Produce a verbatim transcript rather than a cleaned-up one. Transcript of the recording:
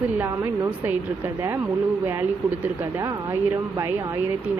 இல்லாமல் இன்னொரு சைடு இருக்கிறத முழு வேல்யூ கொடுத்துருக்கத ஆயிரம் பை ஆயிரத்தி.